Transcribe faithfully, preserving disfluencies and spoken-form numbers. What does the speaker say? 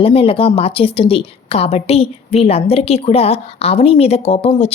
మెల్లమెల్లగా మార్చేస్తుంది. కాబట్టి వీళ్ళందరికీ కూడా అవని మీద కోపం వచ్చి.